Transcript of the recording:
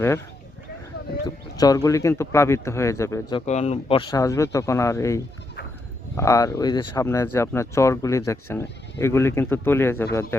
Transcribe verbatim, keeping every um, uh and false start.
চরগুলি কিন্তু প্লাবিত হয়ে যাবে যখন বর্ষা আসবে তখন। আর এই আর ওই যে সামনে যে আপনার চরগুলি দেখছেন, এগুলি কিন্তু তলিয়ে যাবে।